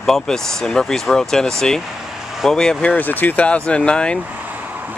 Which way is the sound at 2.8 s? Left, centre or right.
Left.